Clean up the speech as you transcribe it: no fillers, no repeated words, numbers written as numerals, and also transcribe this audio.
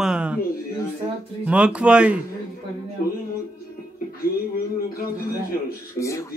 Makvay. O zaman benim lokantada çalışırsın ya.